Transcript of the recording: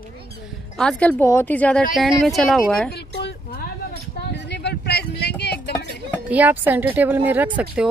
आजकल बहुत ही ज़्यादा ट्रेंड में चला हुआ है। बिल्कुल रीजनेबल प्राइस मिलेंगे एकदम से। ये आप सेंटर टेबल में रख सकते हो।